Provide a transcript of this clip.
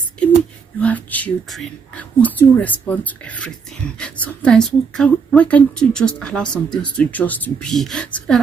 Amy, you have children. Must you respond to everything? Sometimes, why can't you just allow some things to just be so that